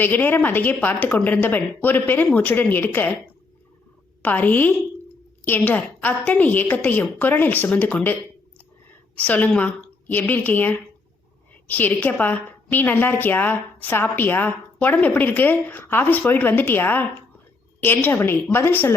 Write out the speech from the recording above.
வெகுநேரம் அதையே பார்த்து கொண்டிருந்தவன் ஒரு பெருமூச்சுடன் எடுக்க, பாரி என்றார் அத்தனை ஏக்கத்தையும் குரலில் சுமந்து கொண்டு. சொல்லுங்கம்மா, எப்படி இருக்கீங்க? இருக்கேப்பா, நீ நல்லா இருக்கியா? சாப்பிட்டியா? உடம்பு எப்படி இருக்கு? ஆபீஸ் போயிட்டு வந்துட்டியா? என்றவனை பதில் சொல்ல.